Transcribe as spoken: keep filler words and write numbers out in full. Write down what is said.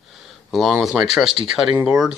Along with my trusty cutting board.